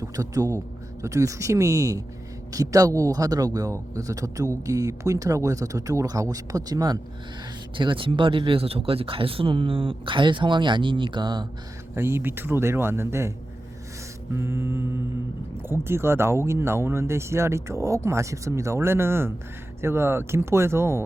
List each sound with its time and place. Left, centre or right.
0.0 s a man's voice: centre
14.3 s speech: centre